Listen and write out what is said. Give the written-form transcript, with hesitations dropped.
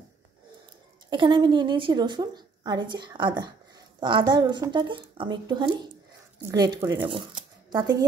এখানে আমি নিয়ে নিয়েছি রসুন আর এই যে আদা। তো আদা রসুনটাকে আমি একটুখানি গ্রেট করে নেব, তাতে কি